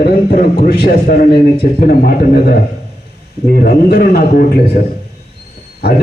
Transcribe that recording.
నిరంతరం కృషి చేస్తానని నేను చెప్పిన మాట మీద మీరందరూ నాకు ఓట్లేశారు.